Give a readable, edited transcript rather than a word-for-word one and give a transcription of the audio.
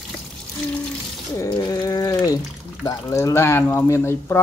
អេដាក់លើឡានមកមានអីប្រ។